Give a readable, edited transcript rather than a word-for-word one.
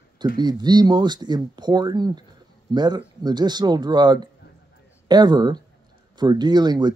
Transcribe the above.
to be the most important medicinal drug ever for dealing with